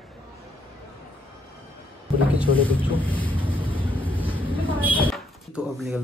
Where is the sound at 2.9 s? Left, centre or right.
Centre.